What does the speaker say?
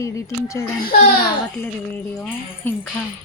Editing చేయడానికి కూడా రావట్లేదు వీడియో ఇంకా.